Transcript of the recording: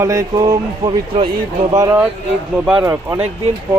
আলাইকুম, পবিত্র ঈদ মোবারক, ঈদ মোবারক। অনেকদিন পর।